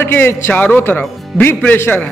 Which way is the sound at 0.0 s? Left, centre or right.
Left.